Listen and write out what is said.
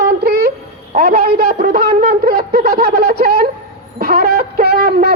মন্ত্রী, অবৈধ প্রধানমন্ত্রী একটি কথা বলেছেন, ভারতকে আমরা।